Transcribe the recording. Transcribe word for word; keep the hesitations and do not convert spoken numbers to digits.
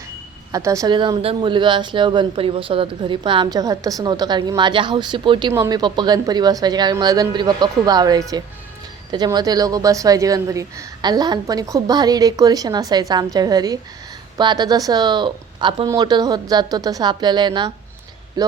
आता सगळेजण म्हणतात मुलगा असल्यावर गणपती बसवतात घरी, पण आमच्या घरात तसं नव्हतं, कारण की माझ्या हौसीपोटी मम्मी पप्पा गणपती बसवायचे, कारण मला गणपती बाप्पा खूप आवडायचे, त्याच्यामुळे ते लोकं बसवायचे गणपती. आणि लहानपणी खूप भारी डेकोरेशन असायचं आमच्या घरी. पण आता जसं आपण मोठं होत जातो तसं आपल्याला आहे ना.